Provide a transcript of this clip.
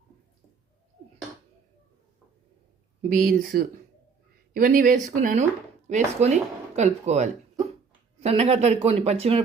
Beans ఇవన్నీ వేసుకున్నాను. వేసుకొని కలుపుకోవాలి. సన్నగా తరుక్కొని పచ్చిమిరప.